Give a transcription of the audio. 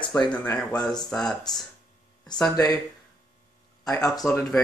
Explained in there was that Sunday I uploaded very